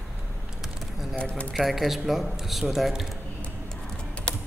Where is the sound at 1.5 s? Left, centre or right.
Centre.